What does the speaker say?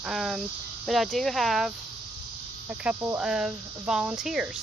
But I do have a couple of volunteers.